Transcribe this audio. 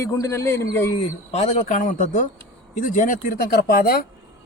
ಈ ಗುಂಡಿನಲ್ಲಿ ನಿಮಗೆ ಈ ಪಾದಗಳು ಕಾಣುವಂಥದ್ದು. ಇದು ಜೈನ ತೀರ್ಥಂಕರ ಪಾದ.